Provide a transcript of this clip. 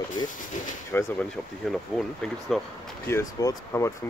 Dreh. Ich weiß aber nicht, ob die hier noch wohnen. Dann gibt es noch PA Sports, Hammer.